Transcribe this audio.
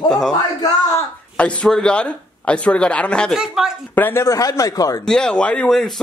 Oh my God! I swear to God, I don't have it. But I never had my card. Yeah, why are you wearing